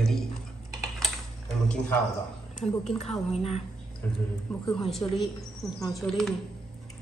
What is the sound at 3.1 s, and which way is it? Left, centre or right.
Speech, centre.